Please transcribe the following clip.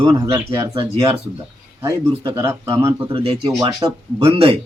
2004चा GR सुद्धा हाही दुरुस्त करा. प्रमाणपत्र द्यायचे वाटप बंद आहे.